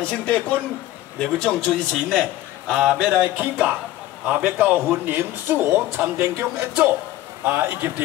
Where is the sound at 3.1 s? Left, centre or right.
Right.